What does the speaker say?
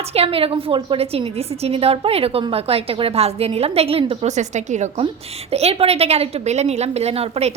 আজকে আমি এরকম ফোল্ড করে চিনি দিছি, চিনি দেওয়ার পর এরকম কয়েকটা করে ভাঁজ দিয়ে নিলাম। দেখলেন তো প্রসেসটা কীরকম। তো এরপর এটাকে আরেকটু বেলে নিলাম। বেলে নেওয়ার পরে এটা